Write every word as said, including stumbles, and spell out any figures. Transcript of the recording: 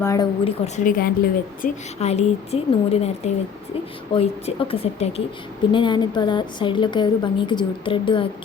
പാടെ ഊരി കുറച്ചുകൂടി കാൻഡിൽ വെച്ച് അലിയിച്ച് നൂല് നേരത്തെ വെച്ച് ഒഴിച്ച് ഒക്കെ സെറ്റാക്കി. പിന്നെ ഞാനിപ്പോൾ അതാ സൈഡിലൊക്കെ ഒരു ഭംഗിക്ക് ജൂട്ട് ത്രെഡും ആക്കി.